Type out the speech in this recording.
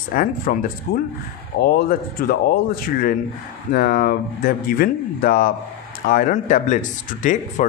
And from the school, all the children, they have given the iron tablets to take for.